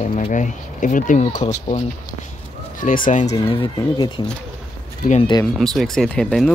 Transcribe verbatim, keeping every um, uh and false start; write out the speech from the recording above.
My guy, everything will correspond. Play signs and everything. Look at him. Look at them. I'm so excited. I know.